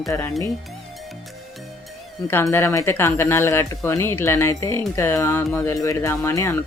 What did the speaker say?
ఉంటారండి. ఇంకా అందరం అయితే కంకణాలు కట్టుకొని ఇట్లనైతే ఇంకా మొదలు పెడదామని.